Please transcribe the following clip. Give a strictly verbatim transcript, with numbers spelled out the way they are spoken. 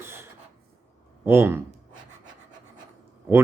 on.